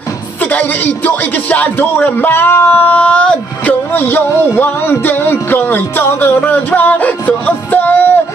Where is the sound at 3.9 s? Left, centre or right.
Left.